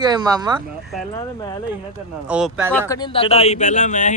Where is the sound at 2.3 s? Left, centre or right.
Centre.